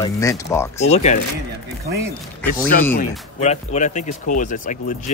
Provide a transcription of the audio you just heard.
Mint box. Well, look at it. Clean. It's so clean. What I think is cool is it's like legit.